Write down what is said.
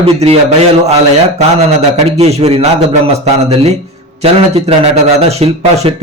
ಮೂಡಬಿದ್ರಿಯ ಬಯಲು ಆಲಯ ಕಾನನದ ಖಡ್ಗೇಶ್ವರಿ ನಾಗಬ್ರಹ್ಮಸ್ಥಾನದಲ್ಲಿ ಚಲನಚಿತ್ರ ನಟರಾದ ಶಿಲ್ಪಾ ಶೆಟ್ಟಿ.